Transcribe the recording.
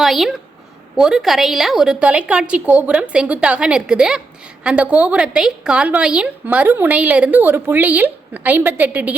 ஒரு கரையில் ஒரு தொலைக்காட்சி கோபுரம் செங்குத்தாக நிற்குது. அந்த கோபுரத்தை கால்வாயின் மறுமுனையிலிருந்து ஒரு புள்ளியில் 58 டிகிரி.